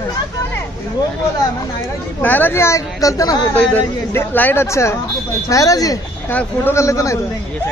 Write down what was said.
नायरा जी यहाँ करते ना फोटो, इधर लाइट अच्छा है। नायरा जी यहाँ फोटो कर लेते ना इधर।